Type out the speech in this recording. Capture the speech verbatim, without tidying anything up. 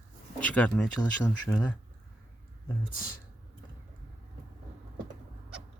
Çıkartmaya çalışalım şöyle. Evet.